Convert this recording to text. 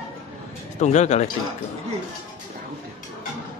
Setunggal kalih tiga.